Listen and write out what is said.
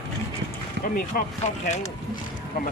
ก็มีครอบแข้ง ธรรม